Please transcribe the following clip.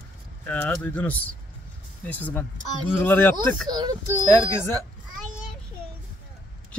Ya duydunuz. Neyse o zaman duyuruları yaptık. Osurdu. Herkese.